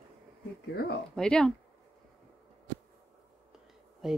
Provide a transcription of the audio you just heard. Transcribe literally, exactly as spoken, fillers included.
Good girl. Lay down. Lay.